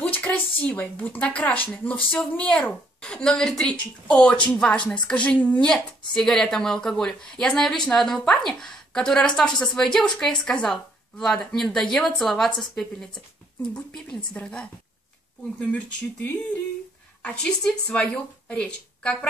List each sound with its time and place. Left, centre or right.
0.0 s a woman's voice: centre
15.7 s speech: left
17.2 s a woman's voice: centre